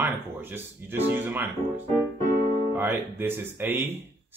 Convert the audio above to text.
Minor chords. You're just using minor chords. All right, this is A,